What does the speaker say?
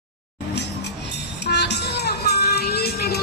ฝากเชื่อไหมไม่